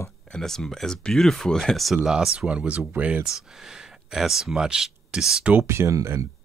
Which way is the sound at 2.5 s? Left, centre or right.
Right.